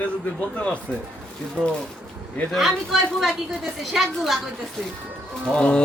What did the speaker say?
যদি বলতে পারছে, কিন্তু এটা আমি কই ফুবা কি কইতেছে, শেখ জুলা কইতেছে।